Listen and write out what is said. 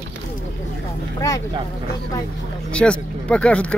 Сейчас покажут.